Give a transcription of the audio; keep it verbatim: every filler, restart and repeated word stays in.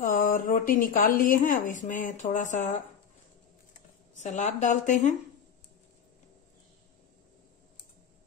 और रोटी निकाल लिए हैं। अब इसमें थोड़ा सा सलाद डालते हैं।